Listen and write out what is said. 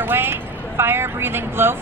Way, fire-breathing blow.